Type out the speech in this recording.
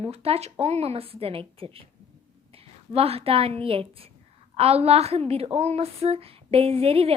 Muhtaç olmaması demektir. Vahdaniyet, Allah'ın bir olması, benzeri ve